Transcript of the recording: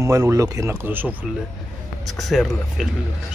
العمال ولاو كينقزوا. شوف التكسير في.